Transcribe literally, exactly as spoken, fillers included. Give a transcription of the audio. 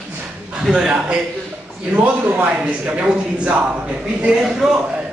Allora, eh, il modulo wireless che abbiamo utilizzato, che è qui dentro, eh,